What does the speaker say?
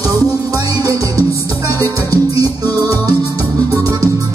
Un baile le gusta de cachetitos.